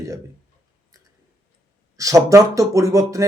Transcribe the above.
যাবে। শব্দার্থ পরিবর্তনের।